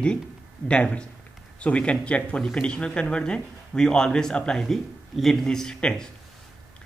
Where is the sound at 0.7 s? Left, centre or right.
Left.